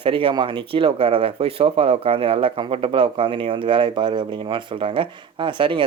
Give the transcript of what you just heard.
சரிங்கம்மா, நீ கீழே உட்காராத, போய் சோஃபாவில் உட்காந்து நல்லா கம்ஃபர்டபுளாக உட்காந்து நீ வந்து வேலையை பாரு அப்படிங்கிற மாதிரி சொல்கிறாங்க. சரிங்க.